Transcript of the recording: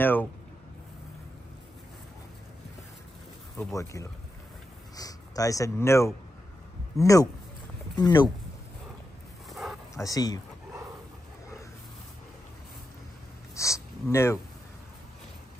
No. Good boy, Kilo. Ty said no. No. No. I see you. No.